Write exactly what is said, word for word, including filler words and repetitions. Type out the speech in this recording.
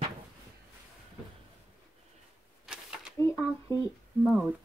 A R C mode.